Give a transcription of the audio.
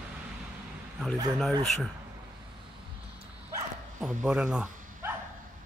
Ali da je najviše oboreno.